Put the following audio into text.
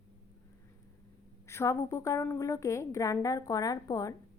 সব উপকরণগুলোকে গ্রাইন্ডার করার পর।